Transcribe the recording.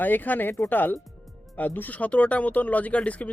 এখানে টোটাল 217টা মতন লজিক্যাল।